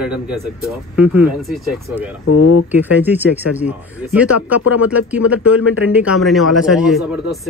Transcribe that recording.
Item कह सकते हो आप, फैंसी चेक्स वगैरह। Okay, fancy check sir जी। हाँ, ये तो आपका पूरा मतलब कि 12 में ट्रेंडिंग काम रहने वाला सर ये। जबरदस्त।